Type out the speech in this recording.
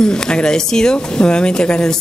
Agradecido nuevamente acá en el